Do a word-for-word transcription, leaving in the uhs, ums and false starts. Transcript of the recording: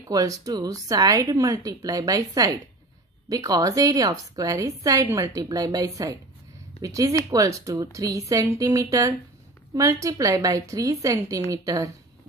Equals to side multiply by side, because area of square is side multiply by side, which is equals to three centimeter multiply by three centimeter.